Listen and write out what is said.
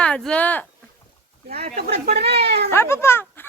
आज. पप्पा.